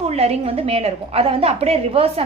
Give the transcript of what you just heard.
உள்ள ரிங் வந்து மேலே இருக்கும். அதை வந்து அப்படியே ரிவர்ஸாக.